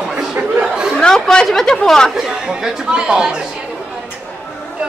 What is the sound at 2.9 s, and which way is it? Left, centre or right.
Speech, centre.